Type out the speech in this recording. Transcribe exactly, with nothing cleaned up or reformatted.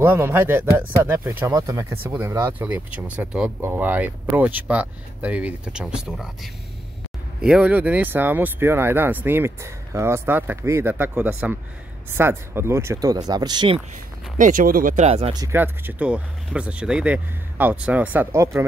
Uglavnom, hajde da sad ne pričam o tome, kad se budem vratio, lijepo ćemo sve to ovaj, proći pa da vi vidite o čemu se tu radi. I evo ljudi, nisam vam uspio onaj dan snimit ostatak vida, tako da sam sad odlučio to da završim. Neće ovo dugo trajati, znači kratko će to, brzo će da ide. Auto sam evo sad oprao.